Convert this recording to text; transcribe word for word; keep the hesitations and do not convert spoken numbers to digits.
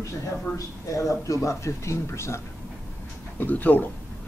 And heifers add up to about fifteen percent of the total.